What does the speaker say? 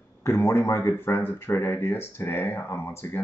Good morning, my good friends of Trade Ideas. Today, I'm once again